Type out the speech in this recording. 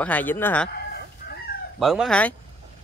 Bác hai dính nữa hả? Bự bác hai.